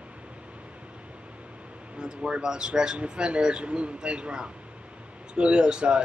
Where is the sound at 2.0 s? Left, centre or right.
Right.